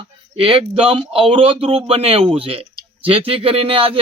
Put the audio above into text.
એકદમ અવરોધરૂપ બને એવું છે, જેથી કરીને આજે.